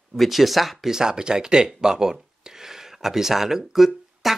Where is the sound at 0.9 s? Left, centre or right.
Centre.